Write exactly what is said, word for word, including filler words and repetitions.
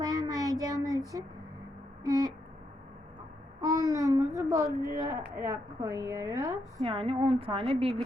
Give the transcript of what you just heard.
Koyamayacağımız için e, onluğumuzu bozdurarak koyuyoruz. Yani on tane birlik.